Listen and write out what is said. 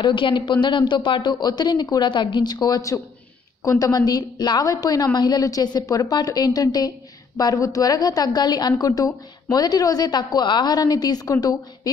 ఆరోగ్యాన్ని పొందడంతో పాటు ఒత్తిడిని కూడా తగ్గించుకోవచ్చు. కొంతమంది లావైపోయిన మహిళలు చేసే పొరపాటు ఏంటంటే బరువు త్వరగా తగ్గాలి అనుకుంటూ మొదటి రోజే తక్కువ ఆహారాన్ని తీసుకుంటూ.